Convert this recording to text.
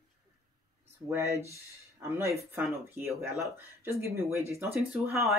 It's wedge. I'm not a fan of heel. I love, just give me wedges, nothing too high.